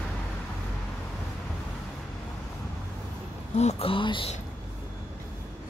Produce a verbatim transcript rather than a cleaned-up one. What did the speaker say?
Oh gosh.